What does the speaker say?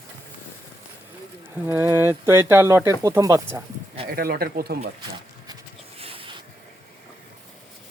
তো এটা লটের প্রথম বাচ্চা। হ্যাঁ, এটা লটের প্রথম বাচ্চা।